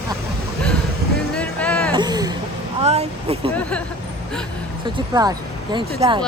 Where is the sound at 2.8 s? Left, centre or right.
Centre.